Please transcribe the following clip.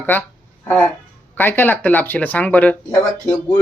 का? हा. काय काय लागतं लापशीला सांग बरं. हे बघ, हे गुळ.